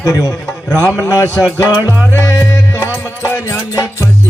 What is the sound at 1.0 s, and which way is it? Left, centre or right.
Music, left.